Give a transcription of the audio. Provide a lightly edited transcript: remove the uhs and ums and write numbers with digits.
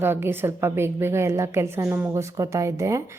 ಹಾಗಾಗಿ ಸ್ವಲ್ಪ ಬೇಗ ಬೇಗ ಎಲ್ಲ ಕೆಲಸನೂ ಮುಗಿಸ್ಕೊತಾ ಇದ್ದೆ.